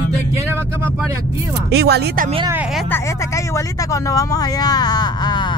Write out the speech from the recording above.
Si usted quiere, va que más pare aquí, va. Igualita, mira, esta calle igualita cuando vamos allá.